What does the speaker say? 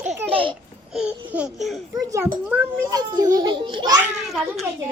तुझ्या मम्मीला. घालून घ्यायचे.